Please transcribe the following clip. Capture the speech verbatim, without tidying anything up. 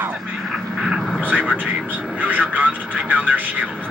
Saber teams, use your guns to take down their shields.